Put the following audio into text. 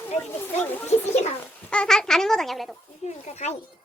근데 지성이 왜 이렇게 아, 다른 버전이야 그래도. 그 다행.